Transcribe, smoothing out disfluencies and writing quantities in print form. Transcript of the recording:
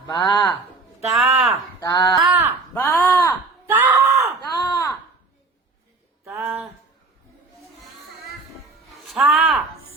বা। তা। তা। বা। তা। তা। তা। সা।